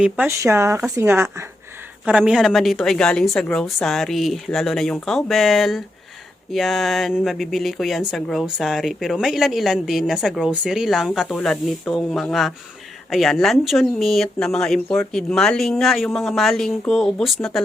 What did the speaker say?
Pa siya kasi nga karamihan naman dito ay galing sa grocery, lalo na yung cowbell. Yan, mabibili ko yan sa grocery. Pero may ilan-ilan din na sa grocery lang, katulad nitong mga, ayan, luncheon meat na mga imported. Maling nga, yung mga maling ko, ubos na talaga.